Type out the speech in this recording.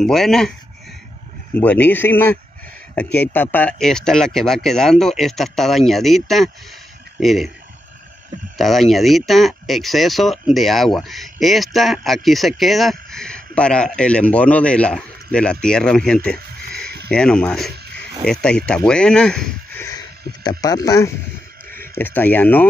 Buena, buenísima. Aquí hay papa, esta es la que va quedando. Esta está dañadita. Miren, está dañadita, exceso de agua. Esta aquí se queda para el embono de la tierra, mi gente. Vean nomás. Esta ahí está buena. Esta papa. Esta ya no.